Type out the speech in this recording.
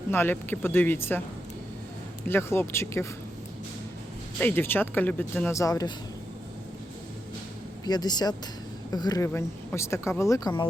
Наліпки, подивіться, для хлопчиків. Та й дівчатка люблять динозаврів. 50 гривень. Ось така велика, маленька.